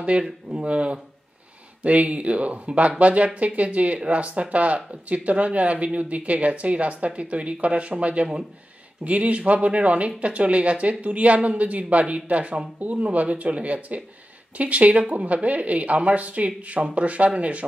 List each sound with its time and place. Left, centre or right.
0.1 s speech: right